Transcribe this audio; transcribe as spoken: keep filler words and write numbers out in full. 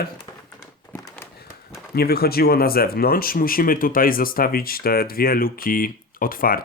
Nie wychodziło na zewnątrz, musimy tutaj zostawić te dwie luki otwarte.